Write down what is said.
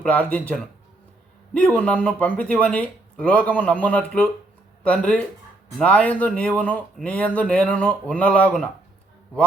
ప్రార్థించెను. నీవు నన్ను పంపితివని లోకము నమ్మునట్లు తండ్రి, నాయందు నీవును నీయందు నేనును ఉన్నలాగున.